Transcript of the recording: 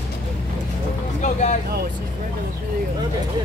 Let's go, guys. No, it's just regular video.